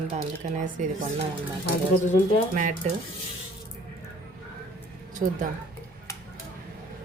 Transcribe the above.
అందుకనేసి ఇది కొన్నాం అనమాట మ్యాట్. చూద్దాం.